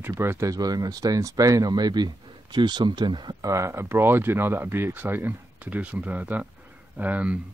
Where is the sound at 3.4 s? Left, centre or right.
Right.